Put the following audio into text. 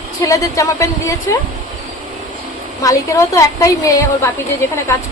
ছেলেদের জামা প্যান্ট দিয়েছে। মালিকেরও তো একটাই মেয়ে, ওর বাপি যে যেখানে কাজ।